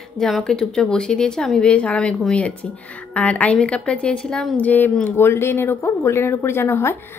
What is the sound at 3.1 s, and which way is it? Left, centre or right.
A woman's voice, centre.